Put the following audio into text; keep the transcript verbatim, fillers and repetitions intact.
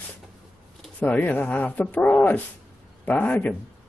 So, you know, half the price. Bargain.